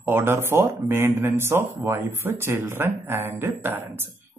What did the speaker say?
Order for maintenance of wife, children and parents.